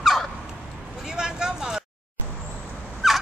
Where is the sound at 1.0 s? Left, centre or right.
Centre.